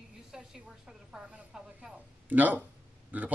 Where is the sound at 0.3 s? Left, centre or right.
Centre.